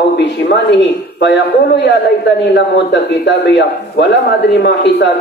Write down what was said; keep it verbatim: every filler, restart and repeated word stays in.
بشماله فيقول يا ليتني لم أوت كتابيه ولم أدري ما حسابيه.